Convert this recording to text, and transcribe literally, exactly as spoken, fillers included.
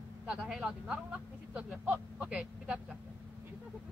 Täältä heilautin narulla, niin sitten se on silleen, oh, okei, pitää pysähtyä. Sitten se.